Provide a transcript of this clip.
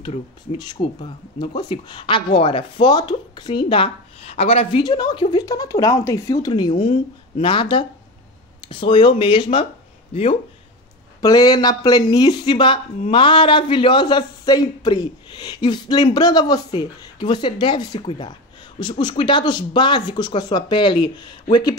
Me desculpa, não consigo. Agora, foto, sim, dá. Agora, vídeo não, aqui o vídeo tá natural, não tem filtro nenhum, nada. Sou eu mesma, viu? Plena, pleníssima, maravilhosa sempre. E lembrando a você que você deve se cuidar. Os cuidados básicos com a sua pele, o equipamento.